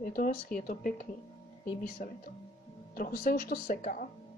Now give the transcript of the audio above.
Je to hezký, je to pěkný. Líbí se mi to. Trochu se už to seká.